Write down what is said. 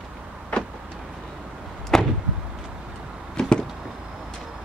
(no speech)